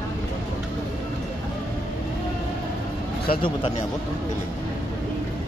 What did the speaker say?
Sadja butan niya, abut? Dili.